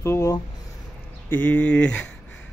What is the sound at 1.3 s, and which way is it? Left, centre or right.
Speech, left.